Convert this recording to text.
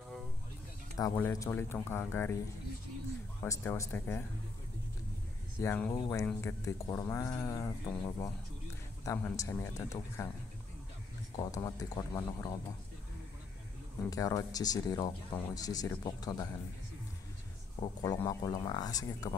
Tabole choli tongkha gari oste oste khe yango wayang ke tui kotorma tongo bo tamo hin saimanya tukhang kotorma tui kotorma nohoro obo. Hingke oro chichiri rok tongo chichiri bokto da hin o kolokma kolokma aswk khe kwbang.